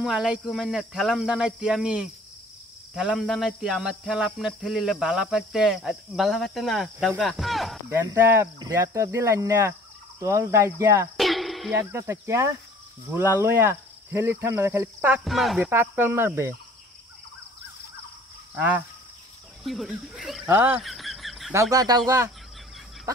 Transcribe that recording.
আলাইকুম। এনে ঠেলাম দানাইতি, আমি ঠেলাম দানাইতি, আমার ঠেলা আপনার ঠেলিলে বালা পাইতে। বালা পাইতে না দাউগা। দেনতা বেত দিলাম না তল দাইগা তুই একদা থাকিয়া ভুলা লয়া ঠেলি ঠান্ডা খালি পাক মারবে, পাক পাক মারবে। হ্যাঁ, দাউগা দাউগা।